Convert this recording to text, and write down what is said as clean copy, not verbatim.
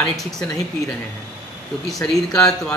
पानी ठीक से नहीं पी रहे हैं, क्योंकि शरीर का।